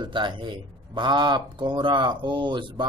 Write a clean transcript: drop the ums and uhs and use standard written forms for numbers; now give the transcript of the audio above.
है। भाप, कोहरा, ओस।